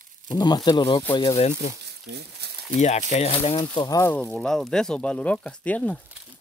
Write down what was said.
Uno más el loroco ahí adentro. Sí. Y a aquellas se le han antojado volados de esos, valorocas tiernas.